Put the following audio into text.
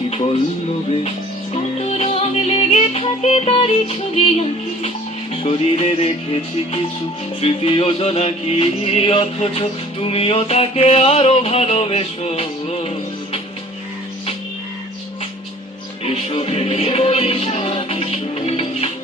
পল্লবে। কত রং লেগে থাকে তারই ছবি আঁকি। শরীরে রেখেছি কিছু স্মৃতি ও জোনাকি, অথচ তুমিও তাকে আরো ভালোবেসো। এসো হে বৈশাখ এসো।